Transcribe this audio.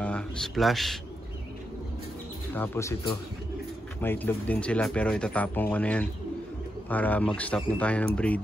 Splash. Tapos ito, may itlog din sila pero itatapon ko na yan para mag-stop na tayo ng breeding.